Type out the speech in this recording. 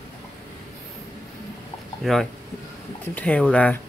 Rồi tiếp theo là.